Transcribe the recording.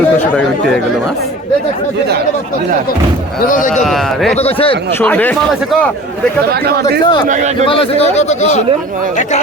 1400 টাকা বিক্রি হয়ে গেল মাছ। আরে, শোন রে। মাল আছে ক? দেখা তো কি মাল দেখছো? কি মাল আছে ক? কত ক?